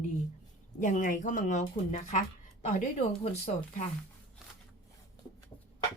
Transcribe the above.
ดี ยังไงเข้ามาง้อคุณนะคะ ต่อด้วยดวงคนโสดค่ะ